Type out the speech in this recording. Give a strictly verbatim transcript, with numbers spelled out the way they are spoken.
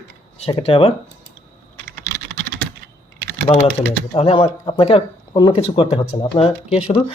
সেক্ষেত্রে আবার বাংলা চলে আসবে। তাহলে আমার আপনাকে আর অন্য কিছু করতে হচ্ছে না, আপনাকে শুধু।